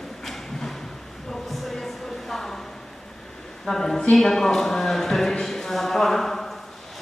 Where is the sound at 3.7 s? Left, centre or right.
Centre.